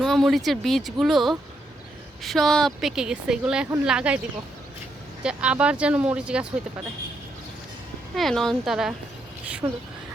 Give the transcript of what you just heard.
মরিচের বীজগুলো সব পেকে গেছে, এগুলো এখন লাগাই দিব যে আবার যেন মরিচ গাছ হইতে পারে। হ্যাঁ, নয়নতারা সুন্দর।